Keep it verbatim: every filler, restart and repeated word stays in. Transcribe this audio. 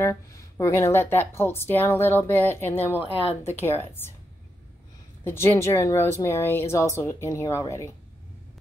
We're gonna let that pulse down a little bit, and then we'll add the carrots. The ginger and rosemary is also in here already.